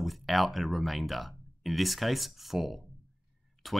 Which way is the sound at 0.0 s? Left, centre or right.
Centre.